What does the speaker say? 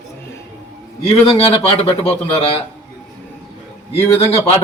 ఈ విధంగానే పాట పెట్టబోతున్నారా? ఈ విధంగా పాట.